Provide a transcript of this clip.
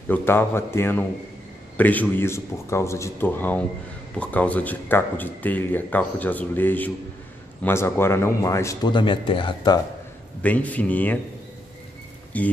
Eu tava tendo prejuízo por causa de torrão, por causa de caco de telha, caco de azulejo, mas agora não mais. Toda a minha terra tá bem fininha e